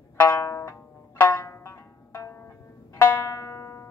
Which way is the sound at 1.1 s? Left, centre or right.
Left.